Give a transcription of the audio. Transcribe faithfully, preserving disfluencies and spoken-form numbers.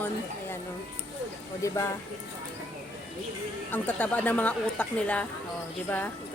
Ayan, oh. O, di ba? Ang tataba ng mga utak nila. O, di ba?